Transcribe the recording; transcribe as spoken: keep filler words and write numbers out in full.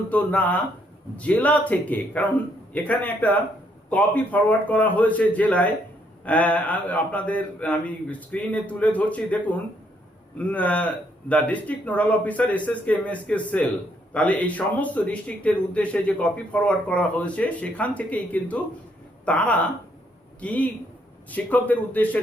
না জেলা থেকে, কারণ এখানে একটা কপি ফরওয়ার্ড করা হয়েছে জেলায়। আহ, আপনাদের আমি স্ক্রিনে তুলে ধরছি, দেখুন, the District Nodal Officer, S S K M S K Cell। তাহলে এই সমস্ত ডিস্ট্রিক্টের উদ্দেশ্যে যে কপি ফরওয়ার্ড করা হয়েছে, সেখান থেকেই কিন্তু তারা কি শিক্ষকদের উদ্দেশ্যে।